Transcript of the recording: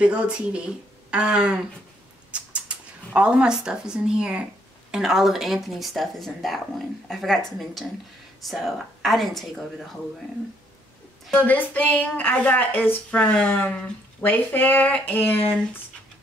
Big old TV. All of my stuff is in here, and all of Anthony's stuff is in that one. I forgot to mention. So I didn't take over the whole room. So this thing I got is from Wayfair, and